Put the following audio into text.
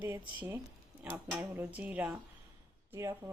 দিয়েছি আপনার হলো জিরা ফোড়ন।